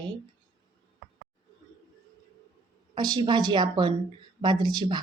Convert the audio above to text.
अशी भाजी आपण बाजरीची.